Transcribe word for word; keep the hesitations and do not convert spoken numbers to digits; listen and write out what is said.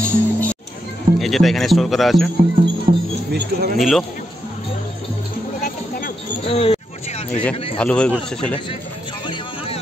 এই যেটা এখানে স্টোর করা আছে, নিল। এই যে ভালো হয়ে ঘুরছে ছেলে।